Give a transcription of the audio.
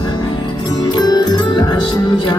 และฉันอยาก